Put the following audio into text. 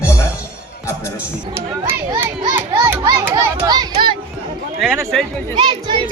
বলার আপনারা শুনবেন। এখানে সেই।